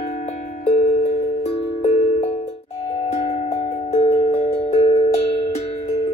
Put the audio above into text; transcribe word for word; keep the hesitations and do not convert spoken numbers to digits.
(no speech)